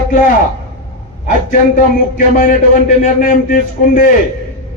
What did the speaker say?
పట్ల అత్యంత ముఖ్యమైనటువంటి నిర్ణయం తీసుకుంది.